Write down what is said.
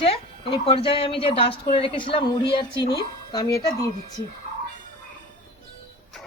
এই পর্যায়ে আমি যে ডাস্ট করে রেখেছিলাম মুড়ি আর চিনি, তো আমি এটা দিয়ে দিচ্ছি।